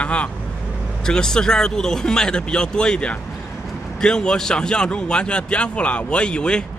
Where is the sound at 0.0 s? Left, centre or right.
Centre.